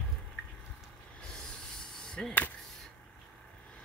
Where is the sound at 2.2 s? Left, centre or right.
Left.